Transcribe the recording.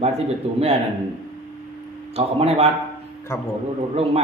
บ้านที่เป็นตูแม่นั่นเขาเข้ามาในวัด ครับผม รถลงมา